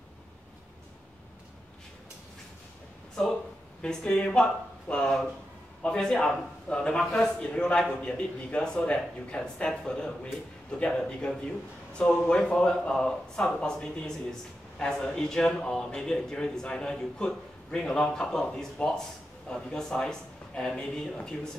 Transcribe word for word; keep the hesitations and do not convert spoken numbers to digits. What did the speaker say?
So basically what, uh, obviously um, uh, the markers in real life will be a bit bigger so that you can stand further away to get a bigger view. So going forward, uh, some of the possibilities is as an agent or maybe an interior designer, you could bring along a couple of these boards, uh, bigger size, and maybe a few.